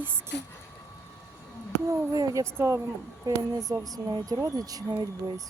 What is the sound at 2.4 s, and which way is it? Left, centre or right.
Speech, right.